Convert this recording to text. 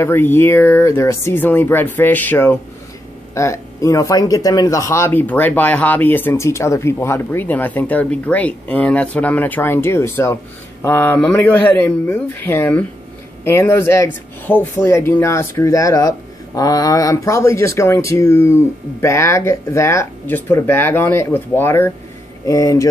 Every year. They're a seasonally bred fish, so you know, if I can get them into the hobby, bred by a hobbyist, and teach other people how to breed them, I think that would be great, and that's what I'm going to try and do. So I'm going to go ahead and move him and those eggs. Hopefully I do not screw that up. I'm probably just going to bag that, just put a bag on it with water and just